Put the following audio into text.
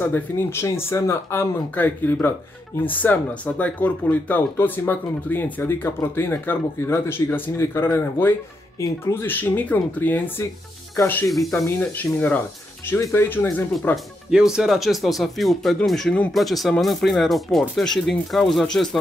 Definim ce înseamnă a mânca echilibrat. Înseamnă să dai corpului tău toți macronutrienții, adică proteine, carbohidrate și grăsimi de care are nevoie, inclusiv și micronutrienții ca și vitamine și minerale. Și uite aici un exemplu practic. Eu seara acesta o să fiu pe drum și nu-mi place să mănânc prin aeroport și din cauza acesta.